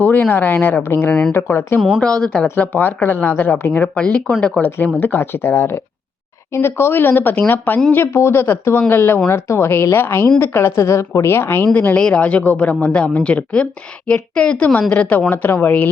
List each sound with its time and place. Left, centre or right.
0.0 s speech: left
2.0 s a woman's voice: centre
2.7 s speech: left
4.9 s a woman's voice: left
7.9 s a woman's voice: left
11.9 s a woman's voice: centre
14.8 s speech: left